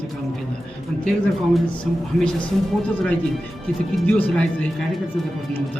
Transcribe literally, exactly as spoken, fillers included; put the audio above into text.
काम केलं आणि ते जर काँग्रेस संप हमेशा संपवतच राहायची, तिथं किती दिवस राहायचं हे कार्यकर्त्याचा प्रश्न होता.